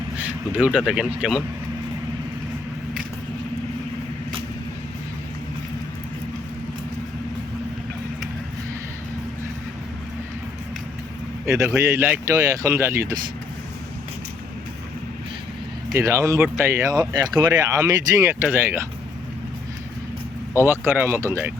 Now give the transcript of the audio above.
ভিউটা দেখেন কেমন। এই দেখো, এই লাইটটাও এখন জ্বালিয়ে দিচ্ছে। এই রাউন্ড বোর্ডটাই একেবারে আমেজিং একটা জায়গা, অবাক করার মতন জায়গা।